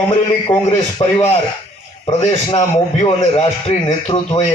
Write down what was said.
અમરેલી કોંગ્રેસ પરિવાર, પ્રદેશના મોભીઓ અને રાષ્ટ્રીય નેતૃત્વએ.